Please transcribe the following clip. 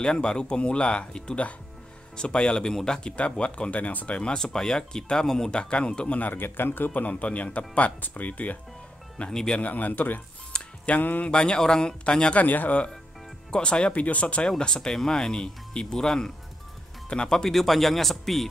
Kalian baru pemula, itu dah. Supaya lebih mudah kita buat konten yang setema supaya kita memudahkan untuk menargetkan ke penonton yang tepat, seperti itu ya. Nah, ini biar nggak ngelantur ya. Yang banyak orang tanyakan ya, kok saya video short saya udah setema ini, hiburan, kenapa video panjangnya sepi?